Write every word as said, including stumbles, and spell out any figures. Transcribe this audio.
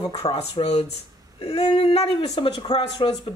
A crossroads. Not even so much a crossroads, but